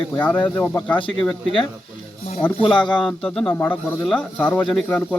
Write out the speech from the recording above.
ಯಾರಾದರೂ ಒಬ್ಬ ಖಾಸಗಿ ವ್ಯಕ್ತಿಗೆ ಅನುಕೂಲ ಆಗೋವಂಥದ್ದು ನಾವು ಮಾಡೋಕ್ಕೆ ಬರೋದಿಲ್ಲ. ಸಾರ್ವಜನಿಕರ ಅನುಕೂಲ.